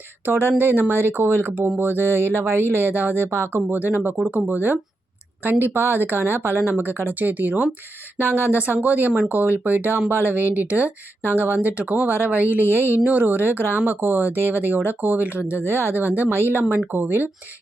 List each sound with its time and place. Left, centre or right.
0.3 s speech: right
1.5 s speech: right
3.8 s speech: right
15.5 s speech: right